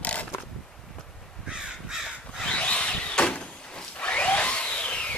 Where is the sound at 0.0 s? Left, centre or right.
Left.